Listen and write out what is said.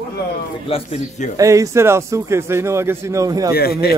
The glass painted here. Hey, he said our suitcase, so you know, I guess you know we're not from here.